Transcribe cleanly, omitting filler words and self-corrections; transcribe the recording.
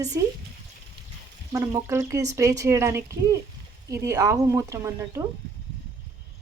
మనం మొక్కలకి స్ప్రే చేయడానికి ఇది ఆవు మూత్రం అన్నట్టు.